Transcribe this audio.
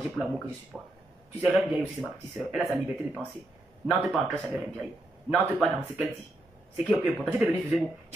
Pour l'amour que je suis pas. Tu sais, Reine Biaye aussi, c'est ma petite soeur. Elle a sa liberté de penser. N'entre pas en clash avec Reine Biaye. N'entre pas dans ce qu'elle dit. Ce qui est le plus important. Tu es venu sur Facebook.